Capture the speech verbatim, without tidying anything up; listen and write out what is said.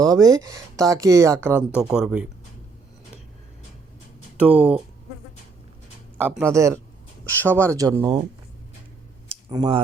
হবে, তাকে আক্রান্ত করবে। তো আপনাদের সবার জন্য আমার।